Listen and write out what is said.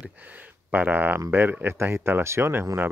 para ver estas instalaciones una